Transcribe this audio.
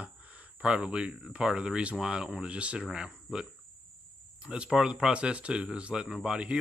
Probably part of the reason why I don't want to just sit around. But that's part of the process too, is letting the body heal.